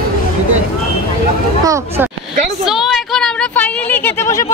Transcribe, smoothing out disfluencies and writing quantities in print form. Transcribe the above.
So এখন আমরা finally খেতে বসে।